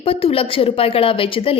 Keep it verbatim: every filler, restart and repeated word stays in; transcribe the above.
ಇಪ್ಪತ್ತು ಲಕ್ಷ ರೂಪಾಯಿಗಳ ವೆಚ್ಚದಲ್ಲಿ.